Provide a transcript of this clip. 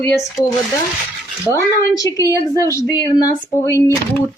Обов'язково, да? Бананчики, як завжди, в нас повинні бути.